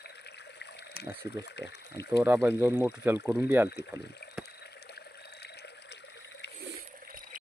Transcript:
अशी गोष्ट आहे. आणि तो राबाने जाऊन मोटर चालू करून बी आलती खालून.